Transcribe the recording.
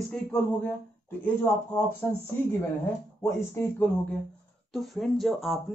इसके इक्वल हो गया। तो ये जो आपका option C given है वो इसके इक्वल हो गया। तो फ्रेंड जब आपने